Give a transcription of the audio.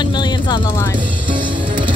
Million's on the line.